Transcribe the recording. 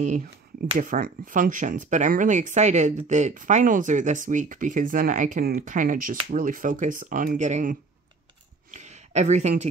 Different functions. But I'm really excited that finals are this week because then I can kind of just really focus on getting everything together.